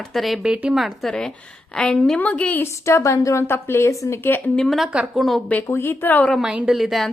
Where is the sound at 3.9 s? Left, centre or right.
Left.